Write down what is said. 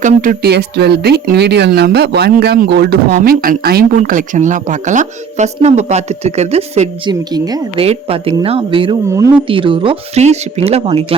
Welcome to TS jewellery. இந்த வீடியோவில் நம்ம 1 gram gold forming and ஐம்பொன் கலெக்ஷன்லாம் பார்க்கலாம். ஃபர்ஸ்ட் நம்ம பார்த்துட்டு இருக்கிறது செட் ஜிம்கிங்க. ரேட் பார்த்தீங்கன்னா வெறும் 320 ரூபா, ஃப்ரீ ஷிப்பிங்கில் வாங்கிக்கலாம்.